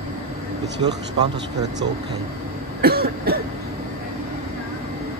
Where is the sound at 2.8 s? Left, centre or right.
Right.